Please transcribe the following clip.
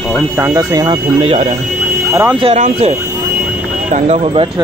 और हम टांगा से यहाँ घूमने जा रहे हैं। आराम से आराम से टांगा पर बैठ रहे।